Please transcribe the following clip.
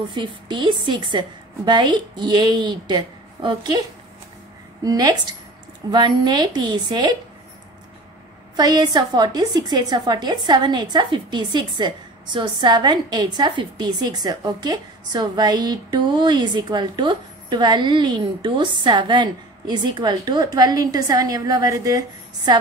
56 by 8. Okay. Next 1 8 is 8, 5 8s are 40, 6 8s are 48, 7 8s are 56. So 7 8s are 56. Okay. So y2 is equal to 12 into 7 is equal to 12 into 7 எவ்வளோ வருது?